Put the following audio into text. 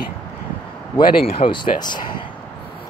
Wedding hostess.